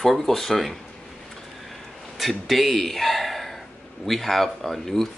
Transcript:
Before we go swimming, today we have a new